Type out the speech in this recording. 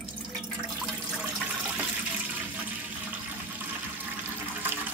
(no speech)